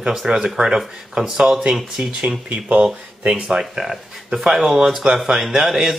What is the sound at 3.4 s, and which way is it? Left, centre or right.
Speech, centre.